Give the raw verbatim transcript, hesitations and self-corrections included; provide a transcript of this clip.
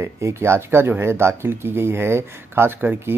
एक याचिका जो है दाखिल की गई है, खासकर कि।